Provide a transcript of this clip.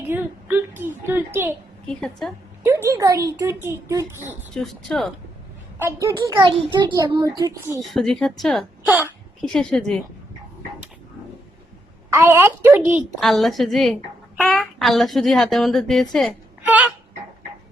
টুটি টুটি। কি খাচ্ছ? টুটি করি টুটি টুটি। চুষছো? টুটি করি টুটি আম্মু টুটি। সুজি খাচ্ছ? হ্যাঁ। কিসের সুজি? আর টুটি। আল্লাহ সুজি? হ্যাঁ। আল্লাহ সুজি হাতের মধ্যে দিয়েছে? হ্যাঁ।